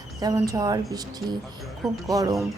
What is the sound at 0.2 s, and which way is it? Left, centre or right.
Speech, centre.